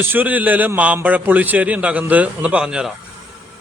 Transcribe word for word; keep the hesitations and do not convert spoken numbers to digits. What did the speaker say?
തൃശ്ശൂർ ജില്ലയിൽ മാമ്പഴ പുളിശ്ശേരി ഉണ്ടാക്കുന്നത് ഒന്ന് പറഞ്ഞുതരാം.